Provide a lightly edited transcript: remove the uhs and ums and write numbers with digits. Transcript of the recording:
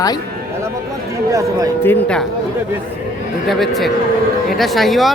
ভাই? তিনটা আছে ভাই। তিনটা, দুইটা বেচছেন। এটা শাহিওয়াল।